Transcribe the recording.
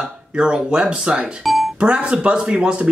You're a website. Perhaps if BuzzFeed wants to be